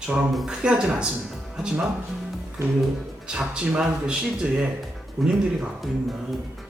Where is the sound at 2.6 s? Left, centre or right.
Right.